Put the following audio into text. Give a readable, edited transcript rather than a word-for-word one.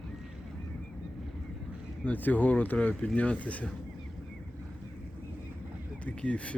На цю гору треба піднятися. Такий.